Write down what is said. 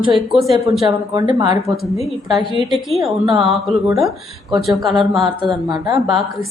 కొంచెం ఎక్కువసేపు ఉంచామనుకోండి మాడిపోతుంది. ఇప్పుడు ఆ హీట్కి ఉన్న ఆకులు కూడా కొంచెం కలర్ మారుతుంది అనమాట. బాగా.